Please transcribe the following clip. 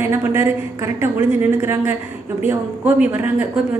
என்ன பண்ணுறாரு, கரெக்டாக ஒளிஞ்சு நின்றுக்கிறாங்க. அப்படியே அவங்க கோபி வர்றாங்க. கோபி.